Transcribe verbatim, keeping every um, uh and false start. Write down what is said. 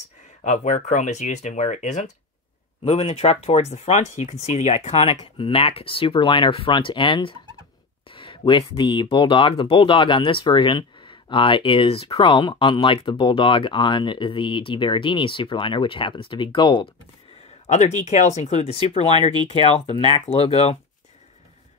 Of where chrome is used and where it isn't. Moving the truck towards the front, you can see the iconic Mack Superliner front end with the Bulldog. The Bulldog on this version uh, is chrome, unlike the Bulldog on the DeBerardini Superliner, which happens to be gold. Other decals include the Superliner decal, the Mack logo,